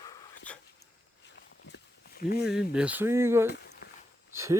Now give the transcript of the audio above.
이거 이 매송이가.